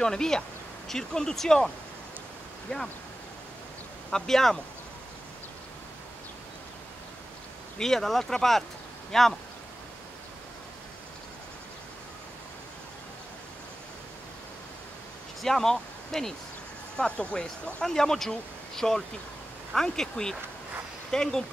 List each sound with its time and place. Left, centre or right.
0.0 s speech: centre
2.7 s speech: centre
4.1 s speech: centre
7.8 s speech: centre
15.4 s speech: centre
16.9 s speech: centre